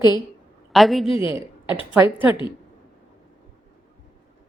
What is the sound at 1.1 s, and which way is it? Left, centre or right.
Speech, left.